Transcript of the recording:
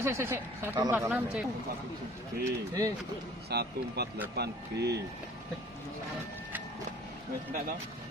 C C 146 C. B. 148 B. Wes entek to?